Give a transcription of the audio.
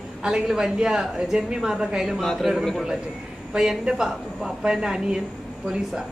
അല്ലെങ്കിൽ വലിയ ജന്മിമാരുടെ കയ്യിൽ മാത്രമായിരുന്നു ബുള്ളറ്റ്. അപ്പൊ എന്റെ പപ്പേന്റെ അനിയൻ പോലീസാ.